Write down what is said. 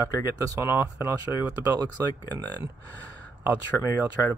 After I get this one off, and I'll show you what the belt looks like, and then maybe I'll try to